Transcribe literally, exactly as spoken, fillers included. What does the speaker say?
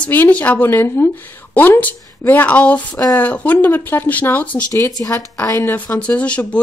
Wenig Abonnenten. Und wer auf äh, Hunde mit platten Schnauzen steht, sie hat eine französische